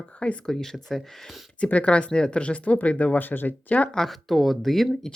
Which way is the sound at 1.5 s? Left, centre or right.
Left.